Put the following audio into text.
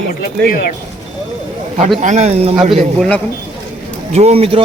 આપી આના નંબર આપી દો, બોલ નાખો. જો મિત્રો.